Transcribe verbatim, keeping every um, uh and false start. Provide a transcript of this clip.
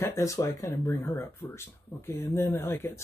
That's why I kind of bring her up first. Okay, and then like at